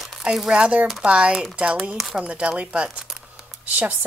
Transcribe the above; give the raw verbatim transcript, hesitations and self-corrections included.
I rather buy deli from the deli, but Chef